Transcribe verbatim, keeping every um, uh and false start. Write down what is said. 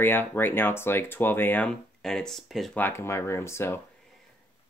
Right now it's like twelve A M and it's pitch black in my room, so.